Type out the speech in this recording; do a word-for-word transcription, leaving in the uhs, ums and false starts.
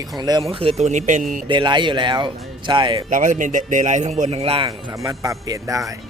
ของเดิมก็คือตัวนี้เป็น daylight อยู่แล้ว ใช่แล้วก็จะเป็น daylight ทั้งบนทั้งล่าง สามารถปรับเปลี่ยนได้